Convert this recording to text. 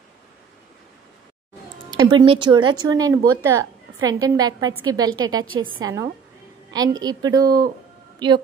ఇప్పుడు మీరు చూడొచ్చు, నేను both front and back పార్ట్స్కి belt attach చేశాను. అండ్ ఇప్పుడు.